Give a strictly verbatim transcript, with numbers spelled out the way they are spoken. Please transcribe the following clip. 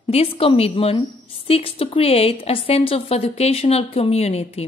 This commitment seeks to create a sense of educational community.